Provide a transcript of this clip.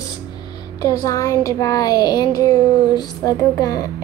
Designed by Andrew's Lego Gun.